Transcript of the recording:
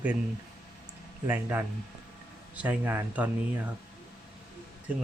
เป็น แรงดัน ใช้งานตอนนี้นะครับ ซึ่ง